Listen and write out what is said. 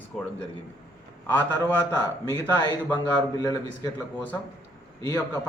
తీసుకోవడం జరిగింది. ఆ తర్వాత మిగతా 5 బంగారు బిళ్ళల బిస్కెట్ల కోసం ఈ యొక్క